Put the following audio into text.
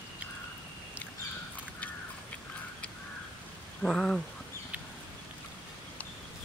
Wow.